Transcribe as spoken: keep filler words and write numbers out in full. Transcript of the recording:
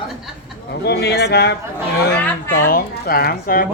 ของพวกนี้นะครับหนึ่งสองสามครับ